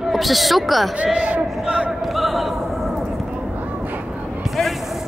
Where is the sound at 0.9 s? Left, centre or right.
Right.